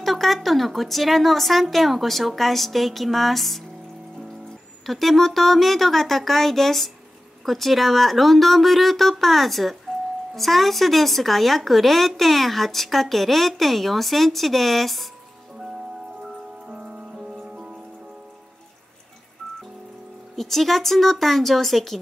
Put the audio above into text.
トカットのこちらの3点をご紹介していきます。とても透明度が高いです。こちらはロンドンブルートパーズ。サイズですが約 0.8×0.4 センチです。1月の誕生石。